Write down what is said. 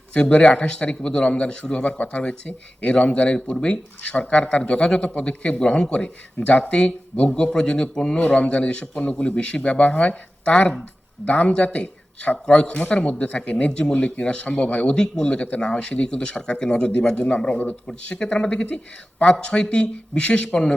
ফেব্রুয়ারি 28 তারিখ পর্যন্ত রমজান শুরু হবার কথা রয়েছে। এই রমজানের পূর্বেই সরকার তার যথাযথ পদক্ষেপ গ্রহণ করে যাতে ভোগ্য প্রয়োজনীয় পণ্য, রমজানে যেসব পণ্যগুলি বেশি ব্যবহার হয় তার দাম যাতে ক্রয় ক্ষমতার মধ্যে থাকে, ন্যায্য মূল্যে কেনা সম্ভব হয়, অধিক মূল্য যাতে না হয়, সেদিকে কিন্তু সরকারকে নজর দেওয়ার জন্য আমরা অনুরোধ করছি। সেক্ষেত্রে আমরা দেখেছি 5-6টি বিশেষ পণ্যের।